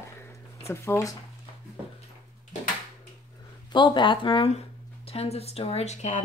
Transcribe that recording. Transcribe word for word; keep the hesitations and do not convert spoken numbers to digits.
It's a full, full bathroom, tons of storage cabinets.